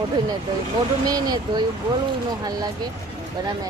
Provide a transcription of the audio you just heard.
મોઢું ને ધોયું, મોઢું મેં ને ધોયું, બોલવું ન હાલ લાગે, પણ અમે.